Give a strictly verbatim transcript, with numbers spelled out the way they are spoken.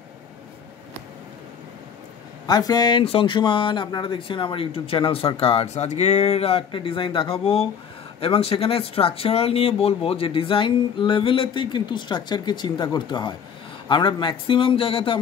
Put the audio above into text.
Hi friends, Anshuman, আপনারা দেখছেন আমার ইউটিউব চ্যানেল সরকার্স। আজকের একটা ডিজাইন দেখাবো এবং সেখানে স্ট্রাকচারাল নিয়ে বলবো যে ডিজাইন লেভেলেতেই কিন্তু স্ট্রাকচারকে চিন্তা করতে হয়। আমরা ম্যাক্সিমাম জায়গাতে।